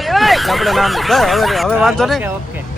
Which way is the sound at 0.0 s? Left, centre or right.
Centre.